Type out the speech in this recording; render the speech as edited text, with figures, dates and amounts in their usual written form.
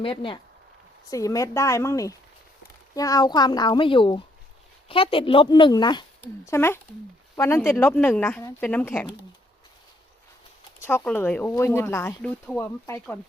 เม็ดเนี่ย 4 เม็ดได้มั้งนี่ ยังเอาความหนาวไม่อยู่ แค่ติด-1นะ ใช่ไหม วันนั้นติด-1นะ เป็นน้ำแข็ง ช็อกเลย โอ้ยงึดหลาย ดูถั่วมันไปก่อน